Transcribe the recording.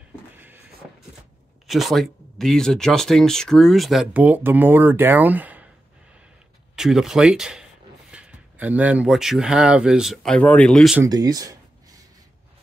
Just like these adjusting screws that bolt the motor down to the plate. And then what you have is, I've already loosened these.